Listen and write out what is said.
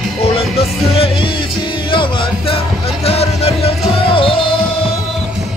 올랜더스의 이지영 안타를 날려줘.